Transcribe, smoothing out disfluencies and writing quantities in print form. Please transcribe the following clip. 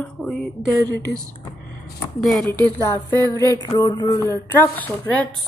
There it is. There it is, our favorite road roller truck. So let's